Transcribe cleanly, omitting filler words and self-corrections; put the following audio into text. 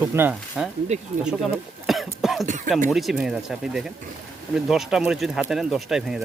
শুকনা, হ্যাঁ দর্শক, আমরা একটা মরিচই ভেঙে যাচ্ছে। আপনি দেখেন, আপনি 10টা মরিচ যদি হাতে নেন 10টাই ভেঙে যাচ্ছে।